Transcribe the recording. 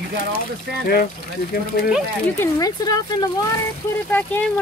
You got all the sand out, so let's put it in. You can put it You can rinse it off in the water, put it back in.